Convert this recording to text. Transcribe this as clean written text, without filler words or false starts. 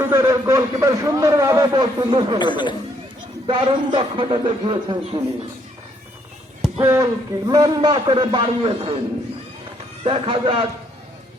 Goalkeeper সুন্দরভাবে বলটি লুফে নিলেন। দারুণ দক্ষতা দেখিয়েছেন তিনি। গোল কি লম্বা করে বাড়িয়েছেন। দেখা যাক।